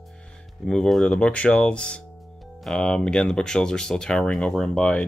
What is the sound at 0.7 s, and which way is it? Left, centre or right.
Speech, centre.